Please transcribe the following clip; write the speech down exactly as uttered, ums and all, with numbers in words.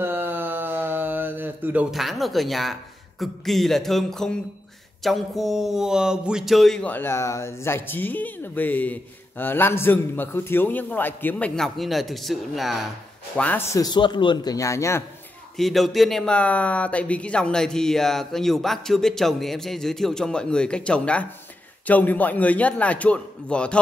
Từ đầu tháng rồi cả nhà, cực kỳ là thơm, không trong khu vui chơi gọi là giải trí về uh, lan rừng mà không thiếu những loại kiếm bạch ngọc như này, thực sự là quá sơ suất luôn cả nhà nha. Thì đầu tiên em uh, tại vì cái dòng này thì uh, có nhiều bác chưa biết trồng thì em sẽ giới thiệu cho mọi người cách trồng đã. Trồng thì mọi người nhất là trộn vỏ thông.